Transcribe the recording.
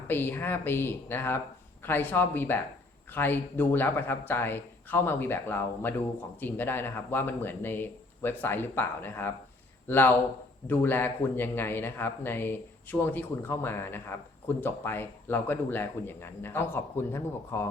ปี 5 ปีนะครับ ใครชอบ VBAC ใครดูแล้วประทับใจเข้ามา VBAC เรามาดูของจริงก็ได้นะครับ ว่ามันเหมือนในเว็บไซต์หรือเปล่านะครับ เราดูแลคุณยังไงนะครับ ในช่วงที่คุณเข้ามานะครับ คุณจบไปเราก็ดูแลคุณอย่างนั้นนะครับต้องขอบคุณท่านผู้ปกครอง